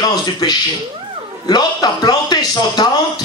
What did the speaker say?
Du péché. Lot a planté sa tente.